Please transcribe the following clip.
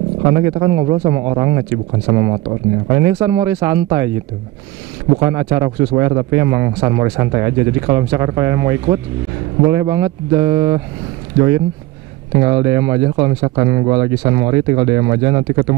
Karena kita kan ngobrol sama orangnya sih, bukan sama motornya. Karena ini Sunmori santai gitu, bukan acara khusus WR, tapi emang Sunmori santai aja. Jadi kalau misalkan kalian mau ikut, boleh banget join, tinggal DM aja. Kalau misalkan gua lagi Sunmori, tinggal DM aja, nanti ketemu.